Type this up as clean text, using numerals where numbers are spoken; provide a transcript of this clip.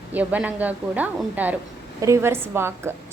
యవ్వనంగా కూడా ఉంటారు. Reverse walk.